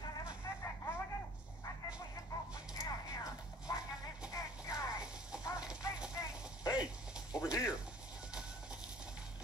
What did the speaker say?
I never said that, Mulligan. I said we should both be down here, watching this dead guy. For safety. Hey, over here.